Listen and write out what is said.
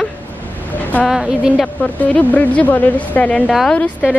ഇതിന്റെ അപ്പുറത്ത് ഒരു ബ്രിഡ്ജ് പോലൊരു സ്ഥലമുണ്ട്. ആ ഒരു സ്ഥലം.